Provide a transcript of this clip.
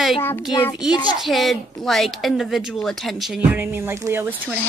Give each kid, like, individual attention, you know what I mean? Like, Leo was 2.5.